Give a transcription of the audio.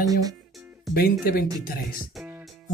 Año 2023.